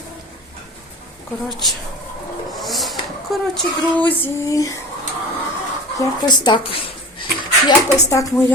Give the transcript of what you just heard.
Коротше, друзі, якось так. Якось так моя.